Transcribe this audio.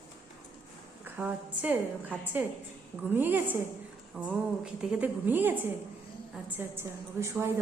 খাচ্ছে খাচ্ছে, ঘুমিয়ে গেছে। ও খেতে খেতে ঘুমিয়ে গেছে। আচ্ছা আচ্ছা, ওকে শোয়াই।